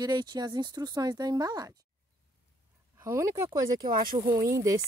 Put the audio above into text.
Direitinho as instruções da embalagem. A única coisa que eu acho ruim desse